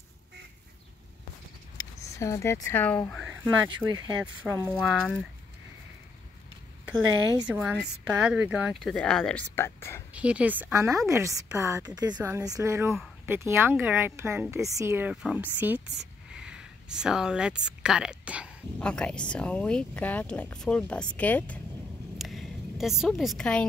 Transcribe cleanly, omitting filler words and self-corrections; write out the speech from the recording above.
So that's how much we have from one place, one spot. We're going to the other spot. Here is another spot. This one is a little bit younger. I planted this year from seeds. So let's cut it. Okay, so we got like full basket. The soup is kind